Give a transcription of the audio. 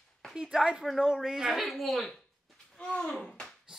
He died for no reason. I hate Wooly.